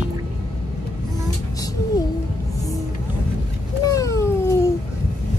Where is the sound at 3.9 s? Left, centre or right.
Centre.